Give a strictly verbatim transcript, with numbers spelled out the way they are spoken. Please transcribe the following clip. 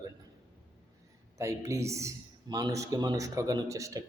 না। তাই প্লিজ মানুষকে মানুষ ঠকানোর চেষ্টা।